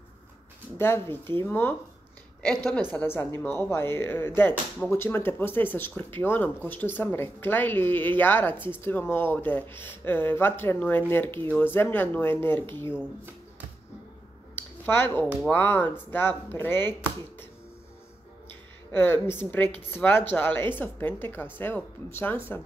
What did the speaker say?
Da vidimo. E, to me sada zanima, ovaj Death. Moguće imate postaje sa škorpionom, ko što sam rekla, ili jarac isto imamo ovdje. Vatrenu energiju, zemljanu energiju. Five of Wands, da, prekid. Mislim, prekid, svađa, ali Ace of Pentacles, evo, šansa.